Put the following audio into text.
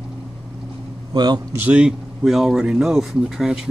Well, Z we already know from the transformation.